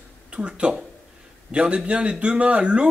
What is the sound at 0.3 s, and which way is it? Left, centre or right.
Speech, centre.